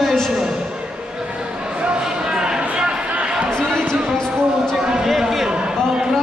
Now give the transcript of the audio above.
Оцените Проскову технику.